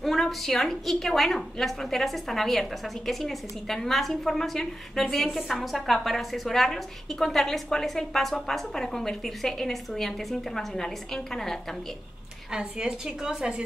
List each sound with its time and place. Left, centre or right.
0.0 s a woman's voice: centre
12.4 s a woman's voice: centre